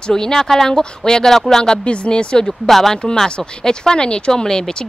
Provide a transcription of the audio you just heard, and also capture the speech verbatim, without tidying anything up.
Oyina akalango, oyagala kulanga bizinensi, ogikuba abantu maaso, ekifaananyi ekyomulembe.